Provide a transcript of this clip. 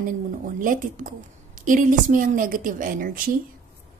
Mo noon. Let it go. I-release mo yung negative energy.